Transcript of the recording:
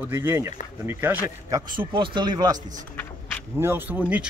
Odeljenja, da mi kaže kako su postali vlasnici. Na osnovu ničega.